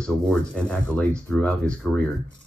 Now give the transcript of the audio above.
Awards and accolades throughout his career.